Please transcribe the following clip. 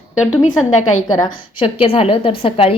तर तुम्ही संध्याकाळी करा, शक्य झालं तर सकाळी.